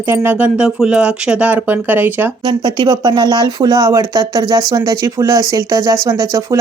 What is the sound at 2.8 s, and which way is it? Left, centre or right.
Speech, right.